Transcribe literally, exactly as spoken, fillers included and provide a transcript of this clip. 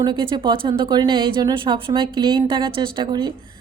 কোনো কিছু পছন্দ করি না, এই জন্য সবসময় ক্লিন থাকার চেষ্টা করি।